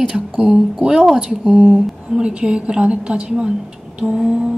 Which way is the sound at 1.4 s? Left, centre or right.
Right.